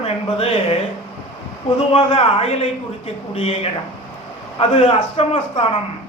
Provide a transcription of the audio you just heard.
என்பது பொதுவாக ஆயுளை குறிக்கக்கூடிய இடம். அது அஷ்டமஸ்தானம்.